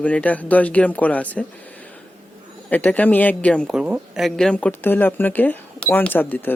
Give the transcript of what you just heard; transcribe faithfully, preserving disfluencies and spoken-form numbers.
এটা দশ গ্রাম করা আছে, এটাকে আমি এক গ্রাম করব। এক গ্রাম করতে হলে আপনাকে ওয়ান চাপ দিতে হবে।